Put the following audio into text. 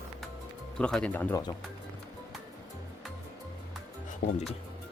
돌아가야 되는데 안 돌아가죠. 뭐가 문제지?